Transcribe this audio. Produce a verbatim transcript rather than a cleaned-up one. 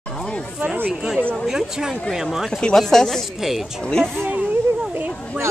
Oh, very good. Your turn, Grandma. To Cookie, what's this? read the next page. A leaf? Are you eating a leaf?